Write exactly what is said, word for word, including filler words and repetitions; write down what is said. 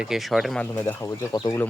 শর্টের মাধ্যমে দেখাবো যে কতগুলো।